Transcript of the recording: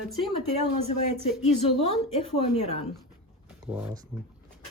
Цей матеріал називається ізолон ефоаміран. Класно.